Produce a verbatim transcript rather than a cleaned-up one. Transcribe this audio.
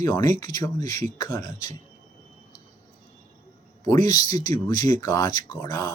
অনেক কিছু আমাদের শিক্ষার আছে। পরিস্থিতি বুঝে কাজ করা।